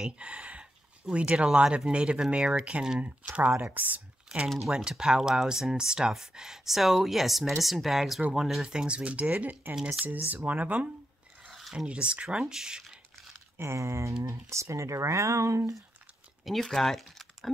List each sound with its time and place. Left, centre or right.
0.0 s speech: centre
4.7 s speech: centre
8.6 s speech: centre
9.8 s speech: centre
10.0 s speech: right
11.4 s rub: centre
11.7 s speech: centre
13.6 s speech: right
16.4 s speech: centre